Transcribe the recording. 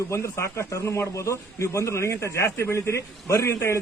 ಬಂದ್ರೆ ಸಾಕಷ್ಟು ಅರ್ನ್ ಮಾಡ್ಬೋದು. ನೀವು ಬಂದ್ರೆ ನನಗಿಂತ ಜಾಸ್ತಿ ಬೆಳಿತೀರಿ, ಬರ್ರಿ ಅಂತ ಹೇಳಿ.